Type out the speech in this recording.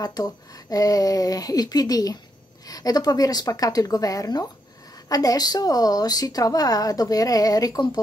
Il PD e dopo aver spaccato il governo, adesso si trova a dover ricomporre.